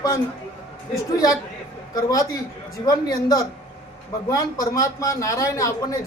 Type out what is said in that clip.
પણ વિષ્ણુ યાગ કરવાથી જીવનની અંદર ભગવાન પરમાત્મા નારાયણે આપણને.